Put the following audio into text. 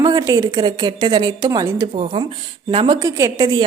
நம்மகிட்ட இருக்கிற கெட்டது அனைத்தும் அழிந்து போகும். நமக்கு கெட்டது.